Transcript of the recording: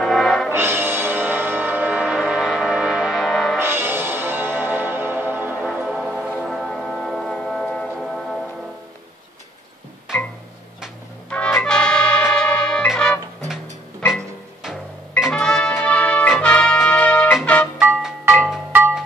(no speech)